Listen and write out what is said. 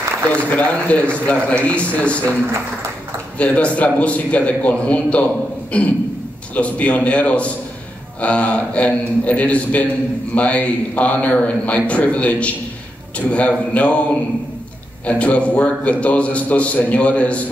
Los grandes, las raíces de nuestra música de conjunto, los pioneros, and it has been my honor and my privilege to have known and to have worked with todos estos señores.